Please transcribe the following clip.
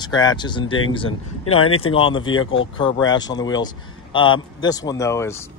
Scratches and dings and, you know, anything on the vehicle, curb rash on the wheels. This one though is